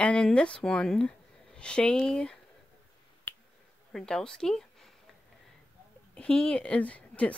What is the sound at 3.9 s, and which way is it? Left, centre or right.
Speech, centre.